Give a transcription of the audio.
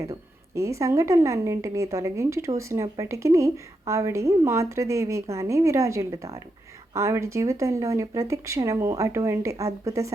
ఈ సంఘటనలన్నింటినీ తొలగించి చూసినప్పటికీ ఆవిడ మాతృదేవిగానే విరాజిల్లుతారు. ఆవిడ జీవితంలోని ప్రతి క్షణము అటువంటి అద్భుత.